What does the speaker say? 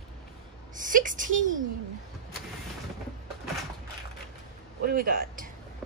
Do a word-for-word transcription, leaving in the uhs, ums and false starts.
sixteen. What do we got?